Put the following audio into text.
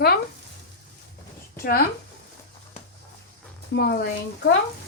Ще маленька.